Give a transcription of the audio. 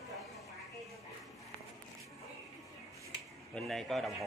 Bên đây có đồng hồ.